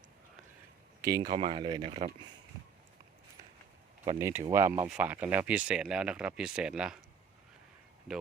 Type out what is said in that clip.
กิ้งเข้ามาเลยนะครับ วันนี้ถือว่ามาฝากกันแล้วพิเศษแล้วนะครับ พิเศษแล้ว